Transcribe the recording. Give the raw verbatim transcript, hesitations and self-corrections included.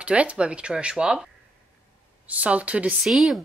Duet by Victoria Schwab. Salt to the Sea.